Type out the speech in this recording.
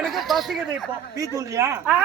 எனக்கு பசிக்குது இப்போ. பீ தூண்டியா?